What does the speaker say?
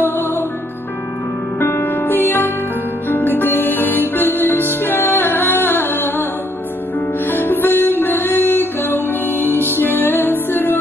Jak gdyby świat wymykał mi się z rąk.